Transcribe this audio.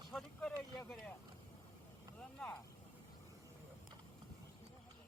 সঠিক করে ইয়ে করে বুঝলেন না।